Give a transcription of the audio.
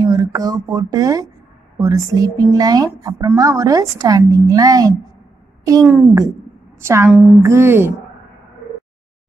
ஒரு கர்வ் போட்டு ஒரு ஸ்லீப்பிங் லைன், அப்புறமா ஒரு ஸ்டாண்டிங் லைன். இங்கு சங்கு.